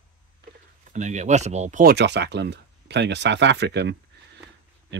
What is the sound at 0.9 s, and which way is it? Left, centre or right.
Speech, right.